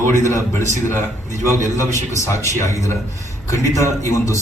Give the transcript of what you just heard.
ನೋಡಿದ್ರ, ಬೆಳೆಸಿದ್ರ, ನಿಜವಾಗ್ಲೂ ಎಲ್ಲ ವಿಷಯಕ್ಕೂ ಸಾಕ್ಷಿ ಆಗಿದ್ರ. ಖಂಡಿತ ಈ ಒಂದು.